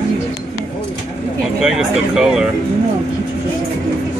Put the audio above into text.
I think it's the color.